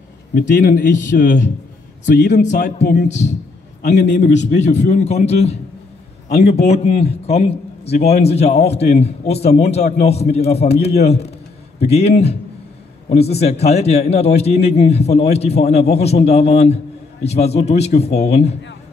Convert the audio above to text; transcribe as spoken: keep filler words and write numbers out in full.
Mit denen ich äh, zu jedem Zeitpunkt angenehme Gespräche führen konnte. Angeboten, kommt, Sie wollen sicher auch den Ostermontag noch mit Ihrer Familie begehen. Und es ist sehr kalt, ihr erinnert euch diejenigen von euch, die vor einer Woche schon da waren. Ich war so durchgefroren.